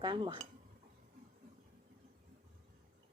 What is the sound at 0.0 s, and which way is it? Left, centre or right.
Speech, right.